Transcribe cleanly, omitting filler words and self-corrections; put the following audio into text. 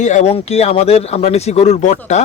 এবং কি আমরা নিছি গরুর বটটা।